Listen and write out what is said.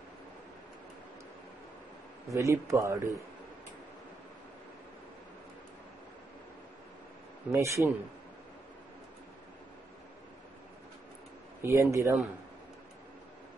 வெளிப்பாடு. மெஷின் இயந்திரம்.